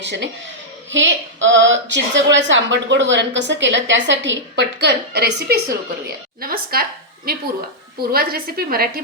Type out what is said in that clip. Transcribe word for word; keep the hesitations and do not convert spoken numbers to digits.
हे चिंचगुळाचं आंबट गोड वरण कसं केलं, त्यासाठी पटकन रेसिपी सुरू करूया. नमस्कार, मी पूर्वा, पूर्वाज रेसिपी मराठी.